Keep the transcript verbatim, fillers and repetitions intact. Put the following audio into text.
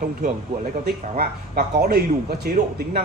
Thông thường của Lekotek phải không ạ? Và có đầy đủ các chế độ tính năng.